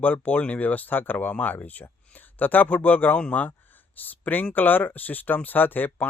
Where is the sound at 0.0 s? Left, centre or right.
Left.